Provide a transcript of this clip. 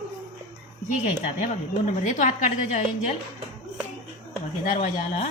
हे घ्यायचं आता. हे बघ, 2 नंबर. देतो हात काढ गं एंजल. बघ, हे दरवाजा आला.